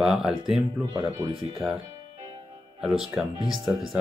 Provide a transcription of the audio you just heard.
Va al templo para purificar a los cambistas que